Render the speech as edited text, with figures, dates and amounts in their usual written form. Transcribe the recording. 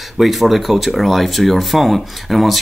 Wait for the code to arrive to your phone, and once